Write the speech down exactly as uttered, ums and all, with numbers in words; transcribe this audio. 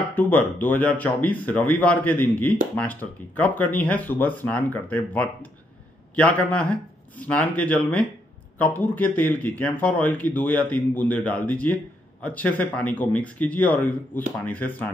अक्टूबर दो हज़ार चौबीस रविवार के दिन की मास्टर की कब करनी है? सुबह स्नान करते वक्त। क्या करना है? स्नान के जल में कपूर के तेल की, कैम्फर ऑयल की दो या तीन बूंदें डाल दीजिए, अच्छे से पानी को मिक्स कीजिए और उस पानी से स्नान।